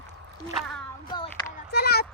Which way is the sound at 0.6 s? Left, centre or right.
Centre.